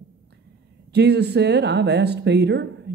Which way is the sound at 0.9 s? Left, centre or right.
Right.